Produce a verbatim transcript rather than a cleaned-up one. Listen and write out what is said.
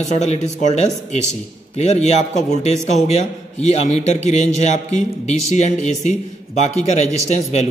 It is called as A C. Clear? ये आपका voltage का हो गया, ये अमीटर की रेंज है आपकी D C and A C, बाकी का रेजिस्टेंस वैल्यू।